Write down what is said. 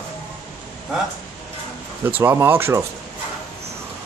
Jetzt war mal angeschraubt.